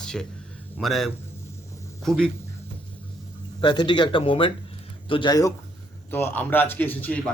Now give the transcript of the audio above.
আসছে, মানে খুবই প্যাথেটিক একটা মোমেন্ট। তো যাই হোক, তো আমরা আজকে এসেছি এই।